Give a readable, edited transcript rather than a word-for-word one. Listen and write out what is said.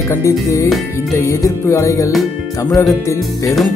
கண்டித்து இந்த எதிர்ப்பு அலைகள் தமிழகத்தில் பெரும்.